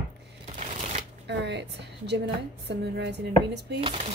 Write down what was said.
Alright, Gemini, Sun, Moon, Rising, and Venus, please.